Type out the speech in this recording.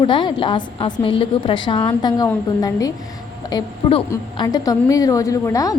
కూడా ఇట్లా ఆ స్మెల్కు ప్రశాంతంగా ఉంటుందండి. ఎప్పుడు అంటే 9 రోజులు కూడా.